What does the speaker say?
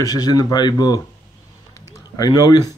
Verses in the Bible. I know you.